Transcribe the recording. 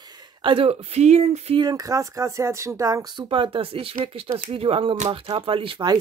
Also vielen, vielen krass, krass herzlichen Dank. Super, dass ich wirklich das Video angemacht habe, weil ich weiß,